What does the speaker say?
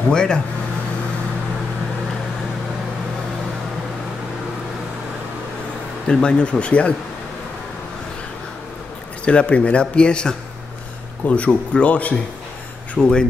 Fuera del baño social. Esta es la primera pieza con su closet, su ventana.